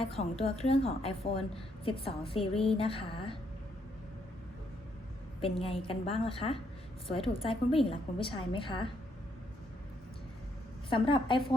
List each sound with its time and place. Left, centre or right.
0.0 s a woman's voice: centre
5.4 s a woman's voice: centre
10.8 s a woman's voice: centre